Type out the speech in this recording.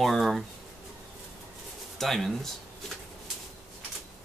More diamonds.